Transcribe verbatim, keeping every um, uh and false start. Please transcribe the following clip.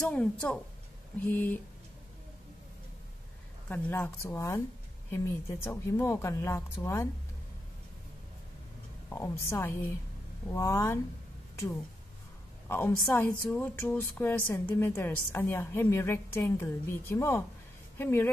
Zawng chauh hi kan lak chuan, hemi te chauh hi maw kan lak chuan a awm sa hi one two, a awm sa hi chu two square centimeters ania. Hemi rectangle bik hi maw, hemi.